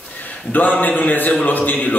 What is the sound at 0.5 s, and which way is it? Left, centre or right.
A man's voice, left.